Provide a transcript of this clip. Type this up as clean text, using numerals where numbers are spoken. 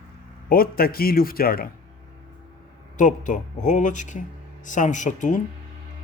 От такий люфтяра. Тобто голочки, сам шатун.